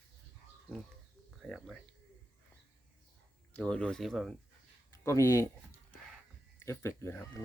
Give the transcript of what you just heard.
ขยับไหม ดูดูซิว่ามัน ก็มี เอฟเฟกต์อยู่นะครับ